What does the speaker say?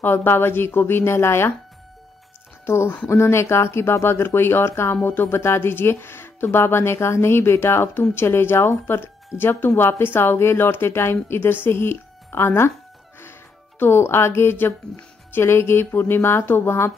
और बाबा जी को भी नहलाया। तो उन्होंने कहा कि बाबा अगर कोई और काम हो तो बता दीजिए। तो बाबा ने कहा नहीं बेटा, अब तुम चले जाओ, पर जब तुम वापस आओगे लौटते टाइम इधर से ही आना। तो आगे जब चले गई पूर्णिमा तो वहाँ।